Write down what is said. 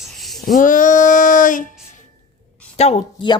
เอ้ย เจ้าเหยียบ